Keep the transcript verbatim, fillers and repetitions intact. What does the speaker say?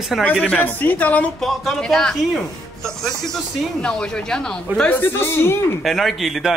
Esse é narguilé mesmo? Sim, tá lá no, tá no palquinho. Tá, tá escrito sim. Não, hoje é o dia não. Hoje tá escrito sim. É narguilé, Dani.